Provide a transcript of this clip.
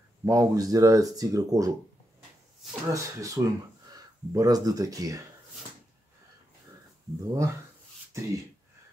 Маугли сдирает с тигра кожу. Раз, рисуем борозды такие. Два, три.